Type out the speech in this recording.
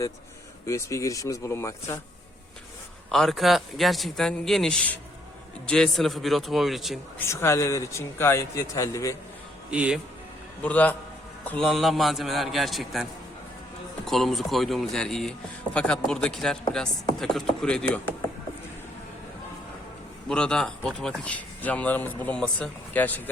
USB girişimiz bulunmakta. Arka gerçekten geniş. C sınıfı bir otomobil için, küçük aileler için gayet yeterli ve iyi. Burada kullanılan malzemeler gerçekten, kolumuzu koyduğumuz yer iyi. Fakat buradakiler biraz takır tukur ediyor. Burada otomatik camlarımız bulunması gerçekten.